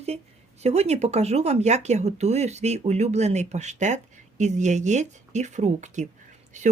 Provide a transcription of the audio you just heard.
Сьогодні покажу вам, як я готую свій улюблений паштет із яєць і фруктів.